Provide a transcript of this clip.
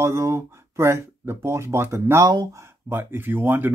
Puzzle, press the pause button now. But if you want to